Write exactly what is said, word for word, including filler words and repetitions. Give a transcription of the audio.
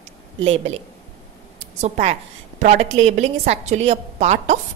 Labeling. So product labeling is actually a part of